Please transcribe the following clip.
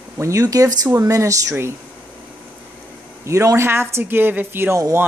When you give to a ministry, you don't have to give if you don't want.